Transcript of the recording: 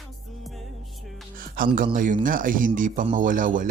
Hanggang ngayon nga ay hindi pa mawala-wala.